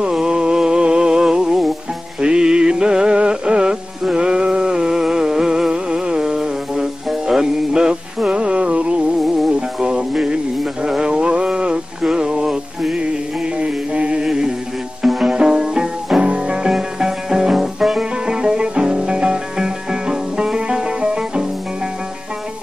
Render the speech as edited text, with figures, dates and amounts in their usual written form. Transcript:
حين أتاها أن فاروق من هواك وطيلي.